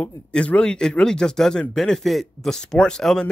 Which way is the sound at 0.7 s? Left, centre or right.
Centre.